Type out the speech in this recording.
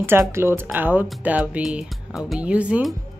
Intact cloth out that I'll be using.